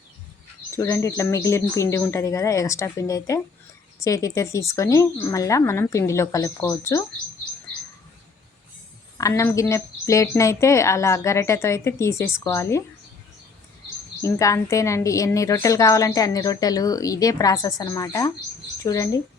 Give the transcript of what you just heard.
చూడండి, ఇట్లా మిగిలిన పిండి ఉంటుంది కదా, ఎక్స్ట్రా పిండి అయితే చేతితో తీసుకొని మళ్ళీ మనం పిండిలో కలుపుకోవచ్చు. అన్నం గిన్నె ప్లేట్ని అయితే అలా గరిటెతో అయితే తీసేసుకోవాలి. ఇంకా అంతేనండి, ఎన్ని రొట్టెలు కావాలంటే అన్ని రొట్టెలు, ఇదే ప్రాసెస్ అనమాట. చూడండి.